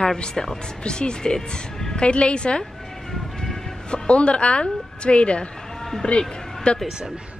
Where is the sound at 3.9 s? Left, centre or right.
Left.